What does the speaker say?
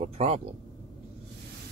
A problem.